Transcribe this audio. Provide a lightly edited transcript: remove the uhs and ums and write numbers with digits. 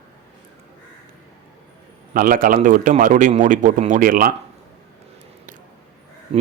நல்லா கலந்து விட்டு மறுபடியும் மூடி போட்டு மூடிடலாம்.